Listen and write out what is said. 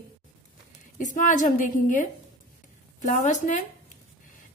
इसमें आज हम देखेंगे फ्लावर्स नेम।